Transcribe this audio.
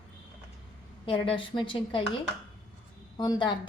2 ಹಸಿಮೆಣ್ಸಿನ್ಕಾಯಿ, ಒಂದು ಅರ್ಧ.